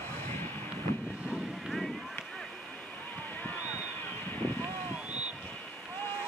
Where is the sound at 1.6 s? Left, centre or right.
Centre.